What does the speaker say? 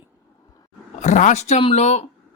రాష్ట్రంలో.